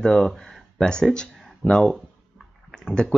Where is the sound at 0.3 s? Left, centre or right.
Centre.